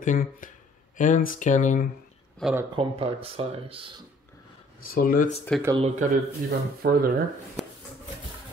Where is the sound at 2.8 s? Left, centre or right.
Right.